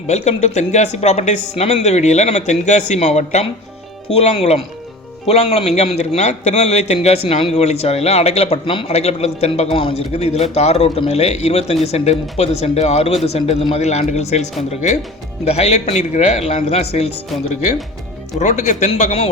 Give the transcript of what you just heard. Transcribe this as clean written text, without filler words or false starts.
Welcome to Tenkasi properties. நம்ம இந்த வீடியோவில் நம்ம தென்காசி மாவட்டம் பூலாங்குளம் எங்கே அமைஞ்சிருக்குன்னா திருநெல்வேலி தென்காசி 4 வழிச்சாலையில் அடைக்கலப்பட்டினத்துக்கு தென்பக்கம் அமைஞ்சிருக்குது. இதில் தார் ரோட்டு மேலே 25 send, 30 send, 60 send இந்த மாதிரி லேண்டுகள் சேல்ஸ்க்கு வந்திருக்கு. இந்த ஹைலைட் பண்ணியிருக்கிற லேண்டு தான் சேல்ஸ்க்கு வந்திருக்கு. ரோட்டுக்கு தென்பக்கமாக.